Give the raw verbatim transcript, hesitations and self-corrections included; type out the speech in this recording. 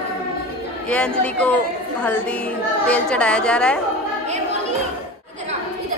ये अंजलि को हल्दी तेल चढ़ाया जा रहा है।